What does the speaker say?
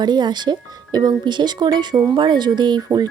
আসে এবং বিশেষ করে সোমবারে যদি এই ফুল।